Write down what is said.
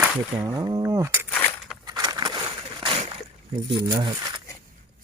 เห็ดหยังเนาะ เห็ดดินนะครับ